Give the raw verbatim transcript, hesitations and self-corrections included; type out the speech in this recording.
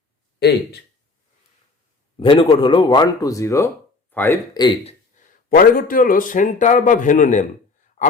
eight. Venue code হলো one two zero five eight. পরের ঘরটি হলো সেন্টার বা ভেনু নেম।